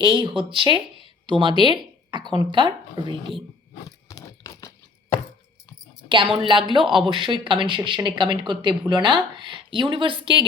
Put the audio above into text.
এই হচ্ছে তোমাদের এখনকার রিডিং। কেমন লাগলো অবশ্যই কমেন্ট সেকশনে কমেন্ট করতে ভুলো না। ইউনিভার্সকে।